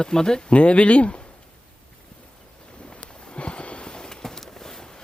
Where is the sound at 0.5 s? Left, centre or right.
Left.